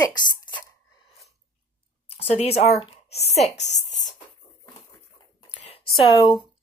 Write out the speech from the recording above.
Sixth. So these are sixths. So